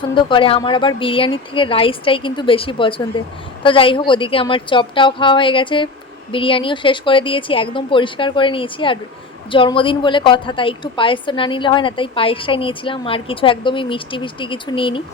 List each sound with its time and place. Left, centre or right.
0.2 s a woman's voice: centre